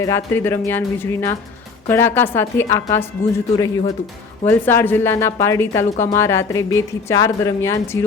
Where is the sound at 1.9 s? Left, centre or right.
Centre.